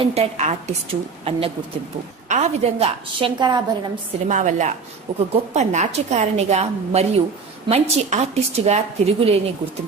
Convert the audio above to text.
Talented artist అన్న గుర్తింపు. ఆ విధంగా శంకరాభరణం సినిమా వల్ల ఒక గొప్ప నాట్యకారిణిగా మరియు మంచి ఆర్టిస్టుగా తిరుగులేని గుర్తింపు.